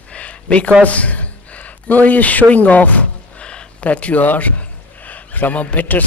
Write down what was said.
Because no use showing off that you are from a better